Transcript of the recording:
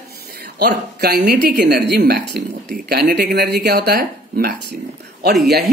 और kinetic energy maximum होती है। काइनेटिक एनर्जी क्या होता है? मैक्सिमम। और यही